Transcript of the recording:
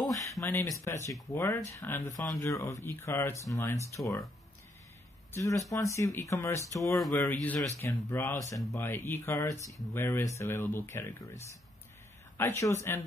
My name is Patrick Ward. I'm the founder of eCards online store. It is a responsive e-commerce store where users can browse and buy e-cards in various available categories. I chose